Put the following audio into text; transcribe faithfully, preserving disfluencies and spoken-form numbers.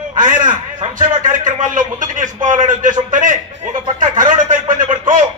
ఆయన సంక్షేమ కార్యక్రమాల్లో ముందుకు తీసుకుపోవాలనే ఉద్దేశంతోనే ఒక పక్క కరోనాతో ఇబ్బంది పడుతూ.